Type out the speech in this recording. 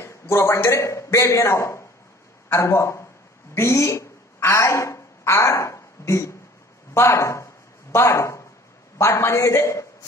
Gura fuaindóre baby en hoó. Ar uggwá BIRD, bird, bird, bird mani óilde